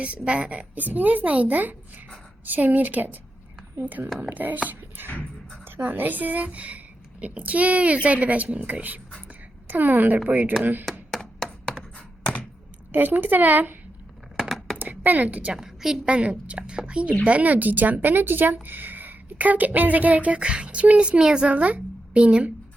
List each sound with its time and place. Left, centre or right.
0.0 s a woman's voice: right
0.8 s speech: right
11.1 s a sound: centre
12.9 s speech: right
14.3 s a sound: centre
14.8 s speech: right
15.5 s a woman's voice: centre
16.0 s a woman's voice: right
21.2 s a woman's voice: centre
21.5 s a woman's voice: right